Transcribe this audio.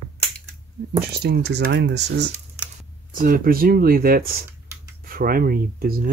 Interesting design this is. So presumably that's primary business.